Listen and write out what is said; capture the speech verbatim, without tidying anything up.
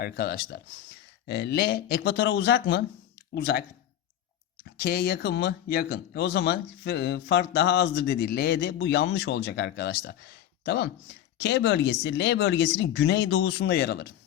Arkadaşlar. E, L ekvatora uzak mı? Uzak. K yakın mı? Yakın. E o zaman fark daha azdır dedi. L'de bu yanlış olacak arkadaşlar. Tamam. K bölgesi L bölgesinin güneydoğusunda yer alır.